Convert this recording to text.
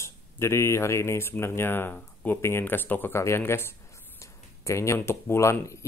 Jadi hari ini sebenarnya gue pengen kasih tau ke kalian guys. Kayaknya untuk bulan